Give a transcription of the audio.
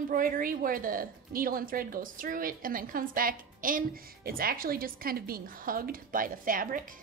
Embroidery where the needle and thread goes through it and then comes back in. It's actually just kind of being hugged by the fabric.